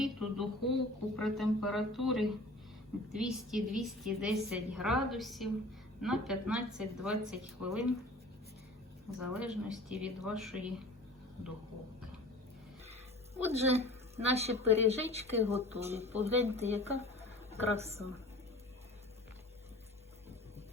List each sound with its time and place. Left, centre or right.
0.0 s a woman's voice: centre
9.1 s a woman's voice: centre
13.3 s a woman's voice: centre